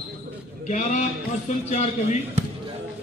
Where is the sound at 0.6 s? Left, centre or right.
Left.